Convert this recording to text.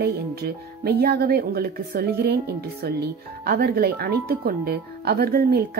என்று மெய்யாகவே உங்களுக்கு சொல்கிறேன் என்று சொல்லி அவர்களை அணைத்து கொண்டு அவர்கள் மேல்.